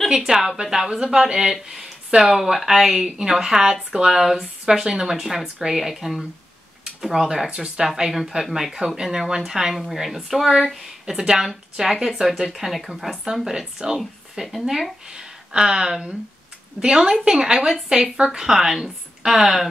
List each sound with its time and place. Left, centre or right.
0.1 s speech: centre
7.9 s speech: centre